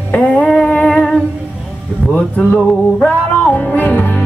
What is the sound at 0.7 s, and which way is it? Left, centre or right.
Humming, centre.